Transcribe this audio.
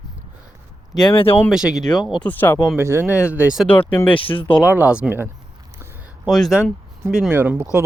GMT 15'e gidiyor. 30 çarpı 15'e neredeyse 4500 dolar lazım yani. O yüzden bilmiyorum bu kod.